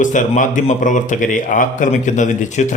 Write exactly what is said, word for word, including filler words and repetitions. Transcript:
ഉദ്യോഗസ്ഥർ മാധ്യമപ്രവർത്തകരെ ആക്രമിക്കുന്നതിന്റെ ചിത്രം.